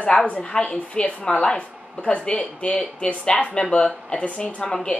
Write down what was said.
I was in heightened fear for my life because their staff member, at the same time I'm getting